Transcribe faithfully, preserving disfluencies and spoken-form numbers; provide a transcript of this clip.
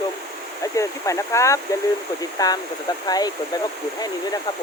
ชมแล้วเจอกันคลิปใหม่นะครับ อย่าลืมกดติดตามกดติดตามกดใบมะกรูดให้นินด้วยนะครับผม